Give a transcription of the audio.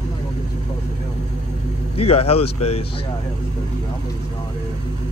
I'm not gonna get too close to him. You got hella space. I got hella space, bro. I'm gonna just go ahead.